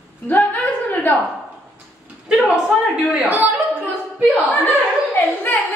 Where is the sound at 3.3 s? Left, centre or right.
Right.